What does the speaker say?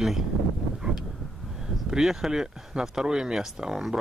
Приехали на второе место. Он.